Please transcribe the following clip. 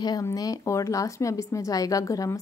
है हमने। और लास्ट में अब इसमें जाएगा गरम।